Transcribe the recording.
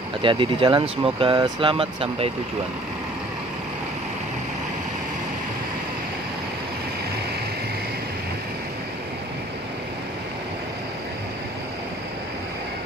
Hati-hati di jalan, semoga selamat sampai tujuan.